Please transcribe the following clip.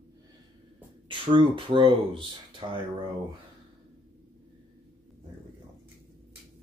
True pros, Tyro. There we go.